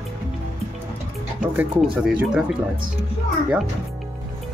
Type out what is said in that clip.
Okay, cool. So there's your traffic lights. Yeah?